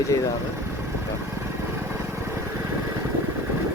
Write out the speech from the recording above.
ചെയ്താണ്.